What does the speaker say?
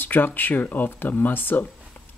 Structure of the muscle.